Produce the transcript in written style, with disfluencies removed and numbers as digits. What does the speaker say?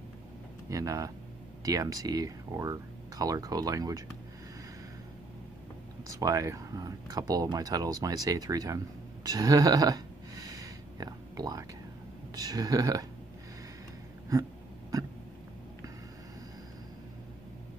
In DMC or color code language. That's why a couple of my titles might say 310. Yeah, black.